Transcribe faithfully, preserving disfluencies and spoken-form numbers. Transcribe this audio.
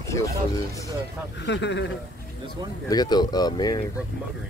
Kill for this. This one? Look at the uh, mirror. Broke the motor.